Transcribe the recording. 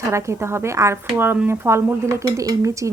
ছাড়া খেতে হবে। আর ফলমূল দিলে কিন্তু এমনি চিনি।